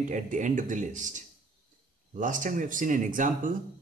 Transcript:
At the end of the list. Last time we have seen an example.